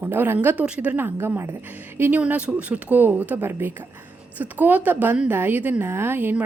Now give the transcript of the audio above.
ಅವ್ರು ಹಂಗೆ ತೋರಿಸಿದ್ರೆ ನಾ ಹಂಗೆ ಮಾಡಿದೆ. ಇನ್ನು ಇವನ್ನ ಸುತ್ಕೋತ ಬರ್ಬೇಕು. ಸುತ್ಕೋತ ಬಂದ ಇದನ್ನು ಏನು.